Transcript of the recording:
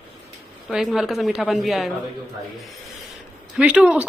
तो एक हल्का सा मीठापन भी आएगा। मिष्टू।